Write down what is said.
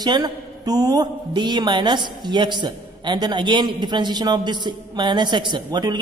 2d minus x, and then again differentiation of this minus x, what you will